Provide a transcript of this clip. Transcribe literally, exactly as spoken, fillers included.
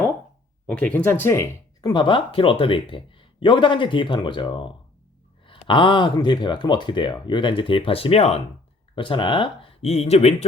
오케이, 괜찮지? 그럼 봐봐. 걔를 어디다 대입해? 여기다가 이제 대입하는 거죠. 아, 그럼 대입해봐. 그럼 어떻게 돼요? 여기다 이제 대입하시면, 그렇잖아. 이 이제 왼쪽.